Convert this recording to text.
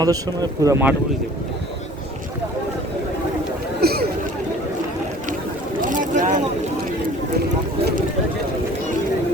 আমাদের সময় পুরো মাঠ ভরে যাবে।